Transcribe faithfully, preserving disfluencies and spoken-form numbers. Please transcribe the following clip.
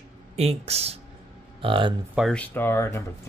Inks on Firestar number three.